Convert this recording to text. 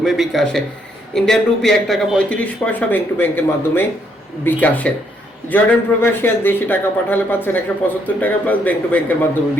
বিকাশে। Indian rupee 1 টাকা 35 পয়সা ব্যাংক টু ব্যাংকের মাধ্যমে বিকাশে। জর্ডান প্রবাসী আজ দেশি টাকা পাঠালে পাচ্ছেন 175 টাকা plus bank to ব্যাংকের মাধ্যমে।